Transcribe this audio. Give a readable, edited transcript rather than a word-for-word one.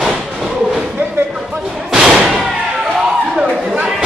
Oh, big haymaker punch this. Zito.